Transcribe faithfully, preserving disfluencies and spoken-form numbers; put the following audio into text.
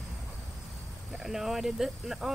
No, I did the no.